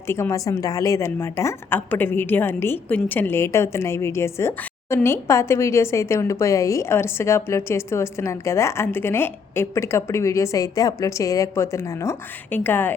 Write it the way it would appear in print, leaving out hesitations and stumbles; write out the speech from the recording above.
కార్తీక మాసం రాలేదన్నమాట. అప్పుడు వీడియో అండి. కొంచెం లేట్ అవుతున్నాయి వీడియోస్. కొన్ని పాత వీడియోస్ అయితే ఉండిపోయాయి, వరుసగా అప్లోడ్ చేస్తూ వస్తున్నాను కదా, అందుకనే ఎప్పటికప్పుడు వీడియోస్ అయితే అప్లోడ్ చేయలేకపోతున్నాను. ఇంకా.